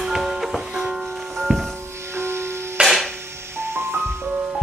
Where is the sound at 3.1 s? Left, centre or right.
Right.